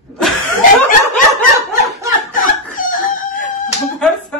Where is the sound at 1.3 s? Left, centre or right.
Centre.